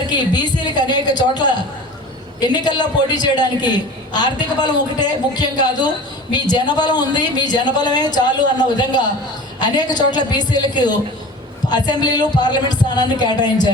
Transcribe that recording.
బీసీలకు అనేక చోట్ల ఎన్నికల్లో పోటీ చేయడానికి ఆర్థిక బలం ఒకటే ముఖ్యం కాదు, మీ జనబలం ఉంది, మీ జనబలమే చాలు అన్న విధంగా అనేక చోట్ల బీసీలకు అసెంబ్లీలు, పార్లమెంట్ స్థానాన్ని కేటాయించారు.